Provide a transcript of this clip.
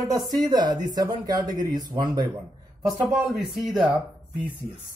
Let us see the seven categories one by one. First of all, we see the PCS.